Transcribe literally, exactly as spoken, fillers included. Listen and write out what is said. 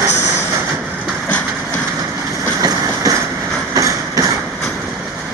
(no speech)